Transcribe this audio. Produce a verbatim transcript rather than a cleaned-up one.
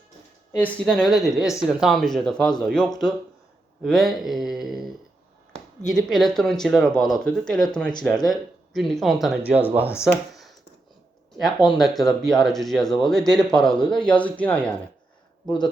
Eskiden öyle değil. Eskiden tamircide fazla yoktu ve e, gidip elektronikçilere bağlatıyorduk. Elektronikçiler de günlük on tane cihaz bağlasa yani on dakikada bir aracı cihaza bağlıyor. Deli paralı, yazık günah yani. Burada.